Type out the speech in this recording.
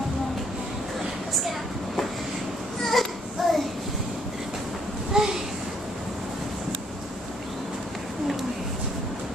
Let's get out.